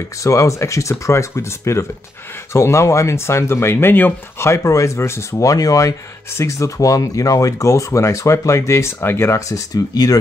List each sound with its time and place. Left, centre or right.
0.2 s speech: left
4.5 s speech: left
5.4 s speech: left
6.3 s speech: left